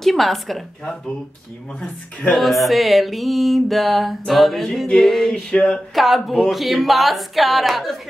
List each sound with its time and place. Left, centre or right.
0.0 s music: centre
2.3 s music: centre
5.3 s a sound: centre
5.9 s music: centre